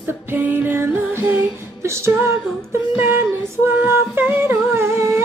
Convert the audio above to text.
The pain and the hate, the struggle, the madness will all fade away.